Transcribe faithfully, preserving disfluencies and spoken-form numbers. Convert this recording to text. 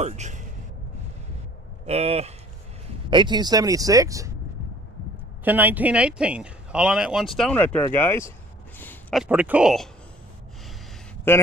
Uh, eighteen seventy-six to nineteen eighteen. All on that one stone right there, guys. That's pretty cool. Then